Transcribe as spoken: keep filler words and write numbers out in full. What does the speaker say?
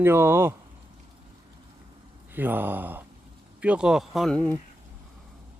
요. 이야, 뼈가 한.